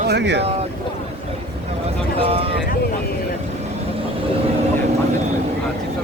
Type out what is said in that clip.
형님. 감사합니다.